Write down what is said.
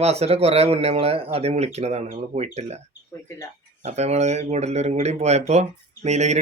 വാസര കുറെ മുന്നേ നമ്മളെ ആദ്യം വിളിക്കുന്നതാണ്, നമ്മൾ പോയിട്ടില്ല. അപ്പൊ നമ്മള് ഗൂഡല്ലൂരും കൂടി പോയപ്പോ നീലഗിരി.